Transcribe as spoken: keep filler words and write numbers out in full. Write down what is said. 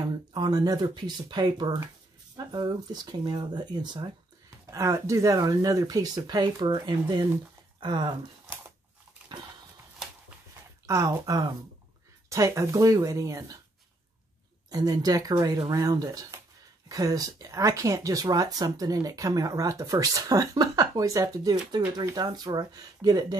On another piece of paper. Uh-oh, this came out of the inside. I do that on another piece of paper, and then um, I'll um, take a glue it in and then decorate around it, because I can't just write something and it come out right the first time. I always have to do it two or three times before I get it down.